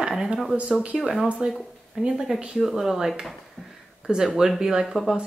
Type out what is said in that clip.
And I thought it was so cute, and I was like, I need like a cute little like, because it would be like football